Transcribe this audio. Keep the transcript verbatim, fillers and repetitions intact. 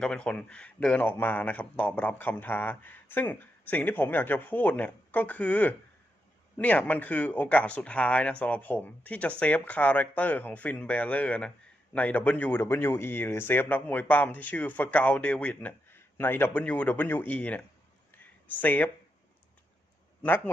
ก็เป็นคนเดินออกมานะครับ ตอบรับคำท้า ซึ่งสิ่งที่ผมอยากจะพูดเนี่ยก็คือ เนี่ยมันคือโอกาสสุดท้ายนะสำหรับผมที่จะ save character ของฟินเบลเลอร์นะใน WWE หรือ save นักมวยปล้ำที่ชื่อฟกาลเดวิดเนี่ยใน WWE เนี่ย save นักมวย